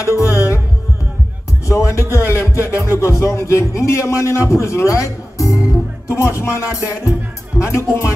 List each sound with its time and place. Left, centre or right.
0.0 s music: left
1.7 s music: left
2.1 s a man's voice: left